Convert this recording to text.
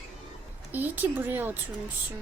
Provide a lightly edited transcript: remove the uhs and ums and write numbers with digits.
İyi ki buraya oturmuşum.